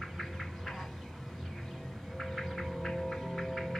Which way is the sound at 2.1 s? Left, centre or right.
Centre.